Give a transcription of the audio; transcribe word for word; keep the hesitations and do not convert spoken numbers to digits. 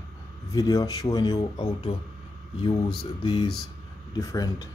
Video showing you how to use these different.